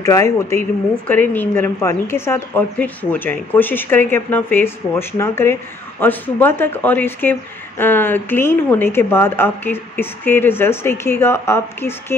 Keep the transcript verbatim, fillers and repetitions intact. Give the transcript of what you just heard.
Dry होते ही remove करें नीम गर्म पानी के साथ और फिर सो जाएं। कोशिश करें कि अपना फेस वॉश ना करें और सुबह तक और इसके क्लीन होने के बाद आपकी इसके रिज़ल्ट्स देखिएगा, आपकी स्किन।